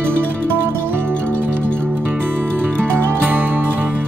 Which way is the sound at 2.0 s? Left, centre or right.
Right.